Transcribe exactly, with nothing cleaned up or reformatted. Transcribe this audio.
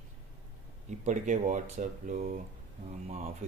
ఇప్పటికే వాట్సాప్లో మా ఆఫీస్.